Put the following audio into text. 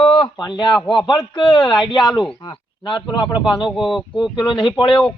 પણ લ્યા હોભળ કે આઈડિયા આલું. હા. ના, પેલો આપણો ભાનો પેલો નહીં પડ્યો.